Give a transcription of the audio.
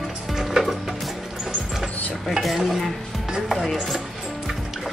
Super dami na ng toyo.